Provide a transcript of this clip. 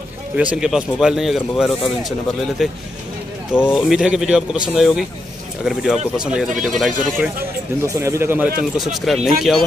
तो वैसे इनके पास मोबाइल नहीं है, अगर मोबाइल होता तो इनसे नंबर ले लेते। तो उम्मीद है कि वीडियो आपको पसंद आई होगी। अगर वीडियो आपको पसंद आई है तो वीडियो को लाइक ज़रूर करें। जिन दोस्तों ने अभी तक हमारे चैनल को सब्सक्राइब नहीं किया हुआ।